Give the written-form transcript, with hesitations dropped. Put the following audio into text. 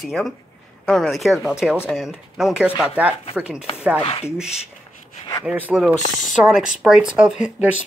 See him? No one really cares about Tails, and no one cares about that freaking fat douche. There's little Sonic sprites of him. There's